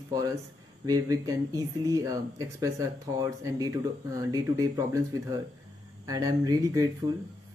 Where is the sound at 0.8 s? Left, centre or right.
Centre.